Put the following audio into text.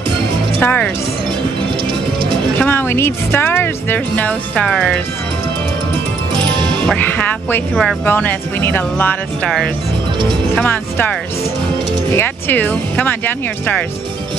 Stars. Come on, we need stars. There's no stars. We're halfway through our bonus. We need a lot of stars. Come on, stars. We got two. Come on, down here, stars.